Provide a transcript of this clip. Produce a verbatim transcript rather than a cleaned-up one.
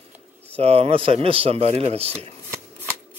So unless I missed somebody, let me see.